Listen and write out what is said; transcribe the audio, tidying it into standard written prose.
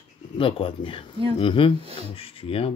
Dokładnie. Ja. Mhm. Kości jabłka.